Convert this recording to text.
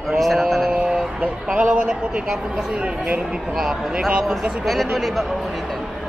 Or isa lang talaga? Pangalawa na po ito, eh, kahapon kasi meron din po kahapon. Eh, kahapon kasi Tapos, kailan uli ba uulitin?